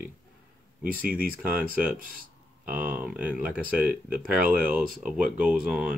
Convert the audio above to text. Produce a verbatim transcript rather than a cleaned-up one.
We see these concepts, um, and like I said, the parallels of what goes on.